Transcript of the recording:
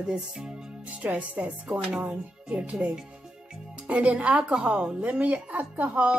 This stress that's going on here today. And then alcohol, limit your alcohol.